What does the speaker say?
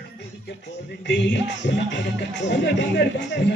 பந்தல் பந்தல்.